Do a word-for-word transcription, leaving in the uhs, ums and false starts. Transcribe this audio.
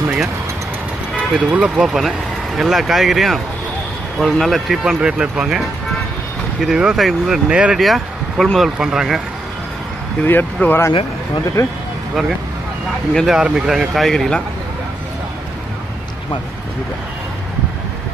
இப்போ இது உள்ளே போப்பேன். எல்லா காய்கறியும் ஒரு நல்ல சீப்பான ரேட்டில் விற்பாங்க. இது விவசாயிகள் வந்து நேரடியாக கொள்முதல் பண்ணுறாங்க. இது எடுத்துகிட்டு வராங்க. வந்துட்டு பாருங்க, இங்கேருந்து ஆரம்பிக்கிறாங்க காய்கறிலாம். சும்மா.